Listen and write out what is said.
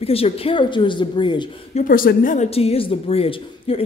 Because your character is the bridge. Your personality is the bridge. Your